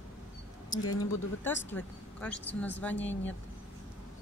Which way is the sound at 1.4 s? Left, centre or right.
Centre.